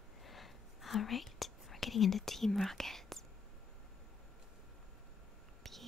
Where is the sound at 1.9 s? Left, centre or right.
Left.